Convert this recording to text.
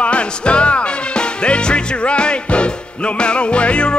And style. They treat you right, no matter where you